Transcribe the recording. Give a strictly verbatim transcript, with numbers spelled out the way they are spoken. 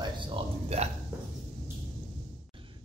So I'll do that.